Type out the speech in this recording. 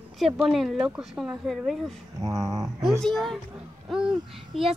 Se ponen locos con las cervezas. Ah. Un señor ya.